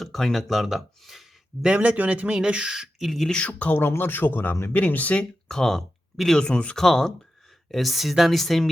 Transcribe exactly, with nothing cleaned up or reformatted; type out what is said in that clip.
Kaynaklarda. Devlet yönetimi ile ilgili şu kavramlar çok önemli. Birincisi Kaan. Biliyorsunuz Kaan e, sizden isteyen.